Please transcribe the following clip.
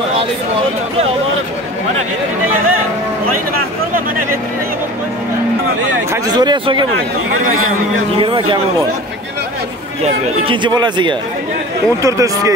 Mana vetrinaga, oyini vaqti mana vetrinaga qo'yib qo'ysin. Qancha so'rayapsiz aka buni? 20 kami. 20 kami bor. Gap yo'q. Ikkinchi bolasiga 14 sutga.